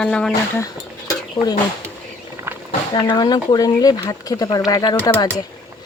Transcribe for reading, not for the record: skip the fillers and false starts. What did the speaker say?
রান্নাবান্নাটা করে নিই। রান্নাবান্না করে নিলে ভাত খেতে পারবো। 11টা বাজে।